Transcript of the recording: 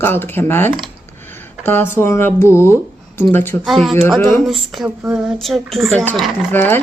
Aldık hemen. Daha sonra bu. Bunu da çok seviyorum. Evet, o deniz kabuğu çok güzel. Bu da çok güzel.